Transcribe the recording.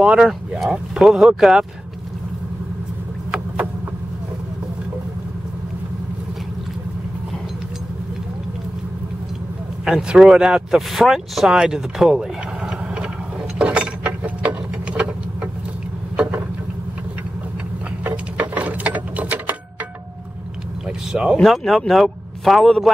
Water. Yeah. Pull the hook up. And throw it out the front side of the pulley. Like so? Nope, nope, nope. Follow the black.